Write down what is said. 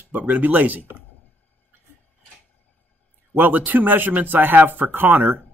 But we're going to be lazy. Well, the two measurements I have for Connor